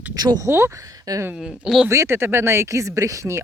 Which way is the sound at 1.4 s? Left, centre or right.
Centre.